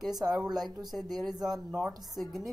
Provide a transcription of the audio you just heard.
Case I would like to say there is a not significant.